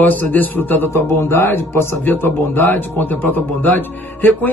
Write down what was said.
Possa desfrutar da tua bondade, possa ver a tua bondade, contemplar a tua bondade, reconhecer.